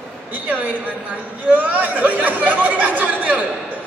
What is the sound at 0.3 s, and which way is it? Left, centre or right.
A man's voice, right.